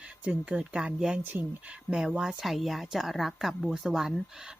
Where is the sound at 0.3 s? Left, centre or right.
Centre.